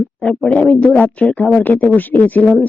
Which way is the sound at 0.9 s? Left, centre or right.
Left.